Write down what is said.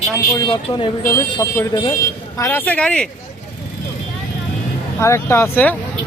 নাম পরিবর্তন, এফিডেভিট সব করে দেবে। আর আছে গাড়ি, আর একটা আছে।